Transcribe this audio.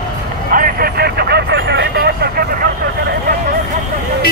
عايز تيشيرت 75 بطل 75.